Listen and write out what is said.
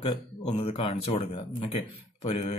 ഒന്നത് കാണിച്ചു കൊടുക്കുക. ഓക്കെ, ഇപ്പോൾ ഒരു